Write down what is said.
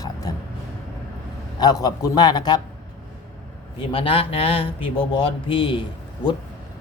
ถามท่าน เอาขอบคุณมากนะครับ พี่มณะนะ พี่บวรพี่วุฒิ